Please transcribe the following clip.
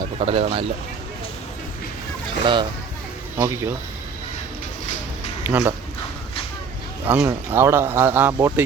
ഇപ്പോൾ കടൽ കാണാനില്ല. എടാ നോക്കിക്കോ, കണ്ട അങ്ങ് അവിടെ ആ ബോട്ട്.